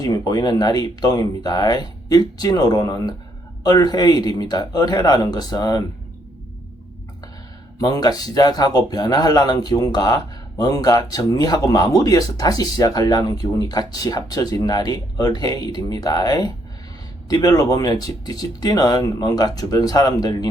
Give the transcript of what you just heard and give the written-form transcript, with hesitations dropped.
보이는 날이 입동입니다. 일진으로는 을해일입니다. 을해라는 것은 뭔가 시작하고 변화하려는 기운과 뭔가 정리하고 마무리해서 다시 시작하려는 기운이 같이 합쳐진 날이 을해일입니다. 띠별로 보면 쥐띠는 뭔가 주변 사람들이